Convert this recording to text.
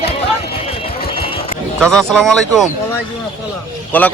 চাচা আসসালামু আলাইকুম। কলা।